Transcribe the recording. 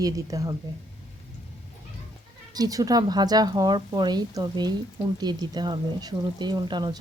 দিতে হবে। কিছুটা ভাজা হওয়ার পরেই তবেই উল্টিয়ে দিতে হবে, শুরুতেই উল্টানো।